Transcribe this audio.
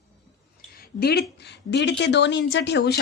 1.5 ते 2 इंच ठेवू शकता.